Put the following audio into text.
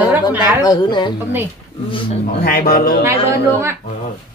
Bên đây bự nè. Không đi. Hai bên luôn. Hai bên luôn á.